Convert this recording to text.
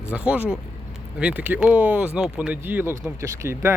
Заходжу, він такий: "О, знов понеділок, знов тяжкий день".